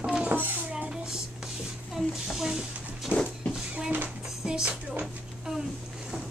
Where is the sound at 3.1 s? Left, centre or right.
Centre.